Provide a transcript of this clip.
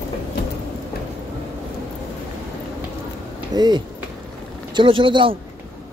ए चलो चलो इधर आओ।